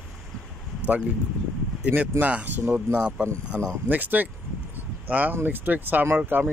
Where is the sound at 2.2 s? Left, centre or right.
Right.